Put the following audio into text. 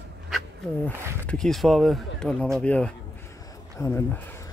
Türkisfarbe, dann haben wir wieder am Ende.